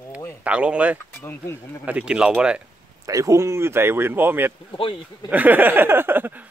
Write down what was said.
อ้ย ตักลงเลย เบิ่งพุงผม อาจจะกินเหล้าบ่ได้ ใส่พุงอยู่ใส่เห็นพ่อเม็ด โอ้ย